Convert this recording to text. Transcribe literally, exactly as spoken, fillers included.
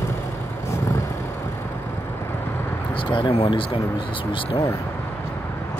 This guy, that one, he's gonna be just restoring.